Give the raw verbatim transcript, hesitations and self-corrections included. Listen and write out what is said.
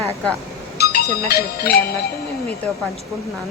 చిన్న క్లిప్ని అన్నట్టు నేను మీతో పంచుకుంటున్నాను.